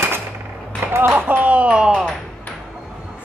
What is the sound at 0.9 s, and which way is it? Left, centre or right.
Speech, right.